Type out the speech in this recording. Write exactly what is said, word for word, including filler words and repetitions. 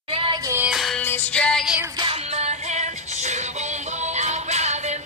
Dragon, this dragon's got my hand. Sugar boom boom, out.